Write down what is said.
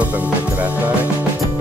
Tentokrát.